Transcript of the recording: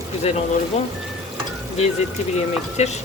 Güzel olur bu. Lezzetli bir yemektir.